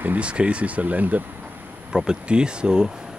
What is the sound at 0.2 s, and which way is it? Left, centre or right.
Speech, right.